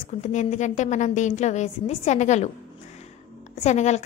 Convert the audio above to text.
ఎందుకంటే మనం దీంట్లో వేసింది శనగలు.